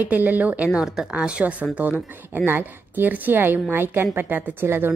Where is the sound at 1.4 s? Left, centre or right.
Right.